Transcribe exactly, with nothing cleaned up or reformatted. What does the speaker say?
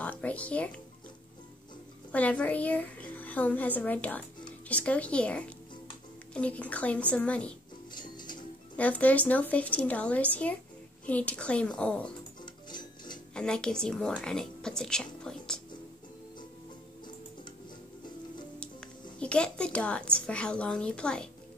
Right here. Whenever your home has a red dot, just go here and you can claim some money. Now if there's no fifteen dollars here, you need to claim all. And that gives you more, and it puts a checkpoint. You get the dots for how long you play.